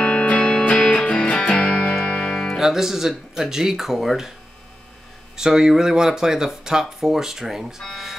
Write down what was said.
Now this is a G chord, so you really want to play the top four strings.